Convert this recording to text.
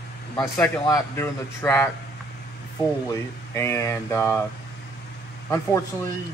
My second lap doing the track fully, and unfortunately,